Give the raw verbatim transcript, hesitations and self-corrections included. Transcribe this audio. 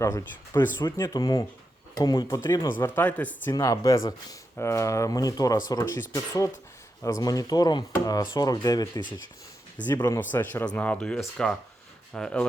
Кажуть, присутнє, тому кому потрібно, звертайтесь. Ціна без е, монітора сорок шість тисяч п'ятсот, з монітором е, сорок дев'ять тисяч. Зібрано все, ще раз нагадую, С К.